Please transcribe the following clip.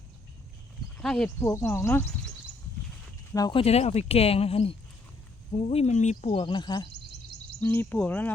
ถ้าเห็ดปวกออกเนาะ เราก็จะได้เอาไปแกงนะคะนี่ อุ้ยมันมีปวกนะคะ มันมีปวกแล้วเรา